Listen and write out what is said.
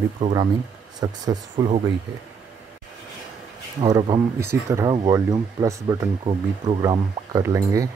Programming successful हो गई है। और अब हम इसी तरह volume plus button को भी प्रोग्राम कर लेंगे।